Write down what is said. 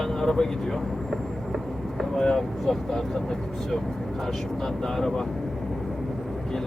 Araba gidiyor. Bayağı uzakta, arkada kimse yok. Karşımdan da araba.